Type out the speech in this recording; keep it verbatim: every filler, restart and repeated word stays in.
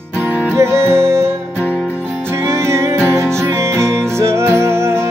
Yeah, to you, Jesus.